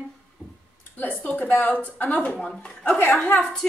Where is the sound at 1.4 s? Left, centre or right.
Left.